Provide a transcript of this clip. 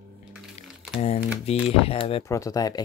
And we have a prototype.